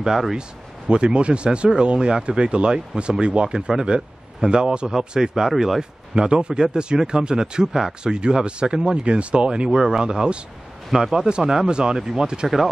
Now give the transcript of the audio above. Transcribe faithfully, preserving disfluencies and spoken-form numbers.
Batteries. With a motion sensor, it'll only activate the light when somebody walks in front of it, and that will also help save battery life. Now don't forget, this unit comes in a two pack, so you do have a second one you can install anywhere around the house. Now I bought this on Amazon. If you want to check it out,